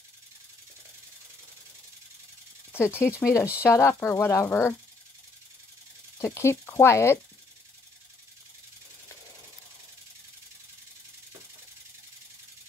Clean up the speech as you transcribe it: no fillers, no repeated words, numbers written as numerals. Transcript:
To teach me to shut up or whatever. To keep quiet.